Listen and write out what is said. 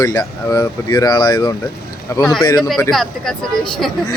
ഇല്ല, പുതിയൊരാളായതുകൊണ്ട്. അപ്പോൾ ഒന്ന് പേരൊന്നും പറ്റി. കാർത്തിക സുരേഷ്.